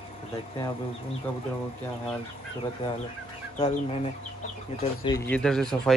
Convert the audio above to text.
तो देखते हैं अब उन कबूतरों को क्या हाल सूरत हाल है। कल मैंने इधर से सफाई।